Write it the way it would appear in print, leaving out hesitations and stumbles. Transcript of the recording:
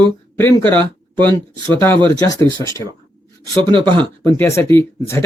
प्रेम करा, पण स्वतःवर जास्त विश्वास ठेवा. स्वप्न पहा, पण त्यासाठी झटा.